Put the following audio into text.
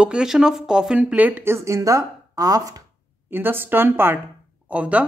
Location of coffin plate is in the aft, in the stern part of the